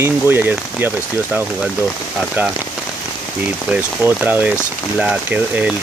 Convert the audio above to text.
Domingo y ayer día festivo estaba jugando acá y pues otra vez el